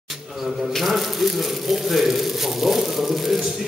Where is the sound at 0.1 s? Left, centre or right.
Centre.